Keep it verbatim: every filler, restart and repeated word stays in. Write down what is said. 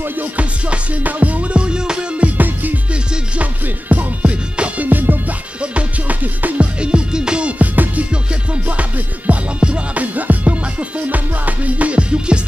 Royal Construction. Now who do you really think keeps this shit jumping, pumping, jumping in the back of the chunking? Ain't nothing you can do to keep your head from bobbing while I'm throbbing. Ha, the microphone I'm robbing, yeah, you can't.